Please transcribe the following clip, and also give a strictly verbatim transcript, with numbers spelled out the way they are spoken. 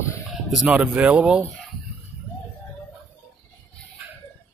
is not available.